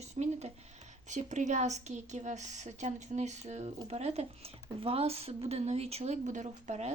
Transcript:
Зміните, всі прив'язки, які вас тягнуть вниз, уберете, у вас буде новий чоловік, буде рух вперед.